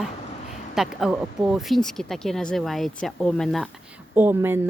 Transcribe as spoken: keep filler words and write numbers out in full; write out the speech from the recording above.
Так, о, по-фінськи так і називається омена. Омена.